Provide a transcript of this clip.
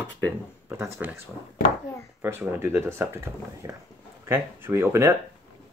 Spin, but that's for next one. Yeah. First, we're going to do the Decepticon right here. Okay, should we open it?